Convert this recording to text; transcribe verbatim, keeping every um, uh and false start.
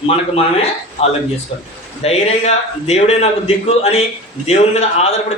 మనకు మనమే ఆలోచన చేసుకోవాలి. ధైర్యంగా దేవుడే నాకు దిక్కు అని దేవుని మీద ఆధారపడి.